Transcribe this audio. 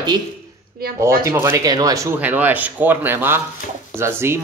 Ti? O, Timo pa neke nove šuhe, nove škornje ima za zimo.